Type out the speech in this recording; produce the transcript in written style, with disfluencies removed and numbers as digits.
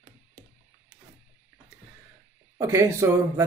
Okay, so